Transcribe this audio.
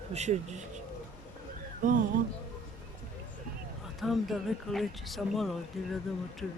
Posiedzieć, bo a tam daleko leci samolot, nie wiadomo, czy.